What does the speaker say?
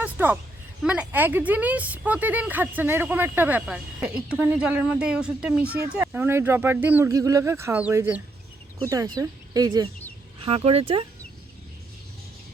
Stop, মানে এক জিনিস প্রতিদিন খাচ্ছে না, এরকম একটা ব্যাপার। একটুখানি জলের মধ্যে এই ওষুধটা মিশিয়েছে, এখন ওই ড্রপার দিয়ে মুরগিগুলোকে খাওয়াবো। এই যে কোথায় এসে, এই যে হাঁ করেছে।